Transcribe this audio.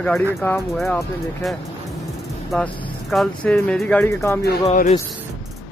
गाड़ी का काम हुआ है, आपने देखा है। बस कल से मेरी गाड़ी का काम भी होगा और इस।